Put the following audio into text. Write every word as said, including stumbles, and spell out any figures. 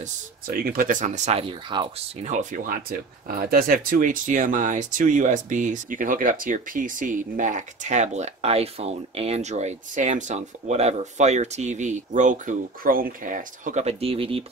So you can put this on the side of your house, you know, if you want to. Uh, it does have two H D M Is, two U S Bs. You can hook it up to your P C, Mac, tablet, iPhone, Android, Samsung, whatever, Fire T V, Roku, Chromecast, hook up a D V D